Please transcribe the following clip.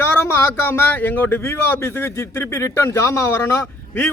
ஆக்காம எங்களோட விவோ ஆஃபீஸுக்கு திருப்பி ரிட்டர்ன் ஜாமான் வரணும்.